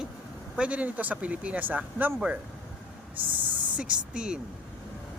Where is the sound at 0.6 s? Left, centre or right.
Centre.